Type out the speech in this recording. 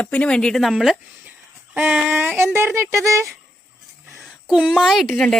പ്പിന് വേണ്ടിയിട്ട് നമ്മൾ എന്തായിരുന്നു ഇട്ടത്? കുമ്മായ ഇട്ടിട്ടുണ്ട്.